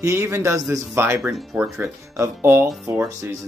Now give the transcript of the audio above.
He even does this vibrant portrait of all four seasons.